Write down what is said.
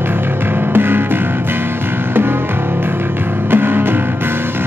(no speech)